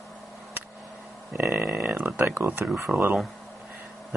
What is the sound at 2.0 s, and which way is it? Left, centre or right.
Speech, right.